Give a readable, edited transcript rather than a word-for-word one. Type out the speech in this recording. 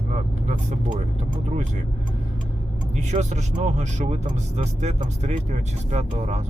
Над собою. Тому, друзі, нічого страшного, що ви там здасте там з третього чи з п'ятого разу.